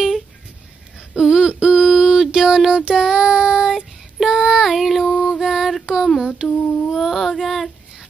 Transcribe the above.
Yo no te, no hay lugar como tu hogar.